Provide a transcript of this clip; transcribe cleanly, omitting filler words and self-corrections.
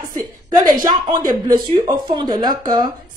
Que les gens ont des blessures au fond de leur cœur.